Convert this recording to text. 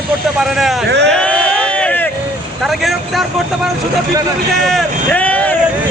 করতে পারে না, তারা গ্রেপ্তার করতে পারে শুধু বিপ্লবীদের।